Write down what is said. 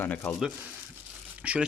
Tane kaldı. Şöyle.